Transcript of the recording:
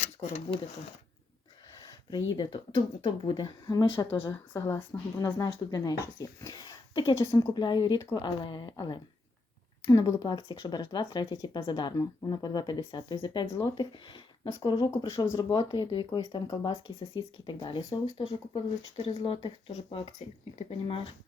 Скоро буде, то приїде, то буде. А Миша теж согласна, бо вона знає, що тут для неї щось є. Таке часом купляю рідко, але. Воно було по акції, якщо береш два, третє, типа задармо. Воно по 2,50. Тобто за 5 злотих на скору руку прийшов з роботи до якоїсь там колбаски, сосиски і так далі. Соус теж купила за 4 злотих, теж по акції, як ти розумієш.